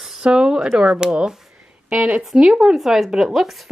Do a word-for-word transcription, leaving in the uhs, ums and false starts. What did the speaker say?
So adorable. And it's newborn size, but it looks